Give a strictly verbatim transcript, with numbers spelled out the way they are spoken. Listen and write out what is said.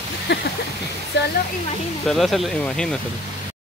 Solo imagínenselo. Solo se lo, imagínenselo.